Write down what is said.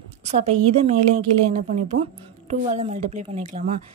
So அப்போ இதை மேலே கீழே என்ன பண்ணிப்போம்? டூவால் மல்டிப்ளை பண்ணிக்கலாமா?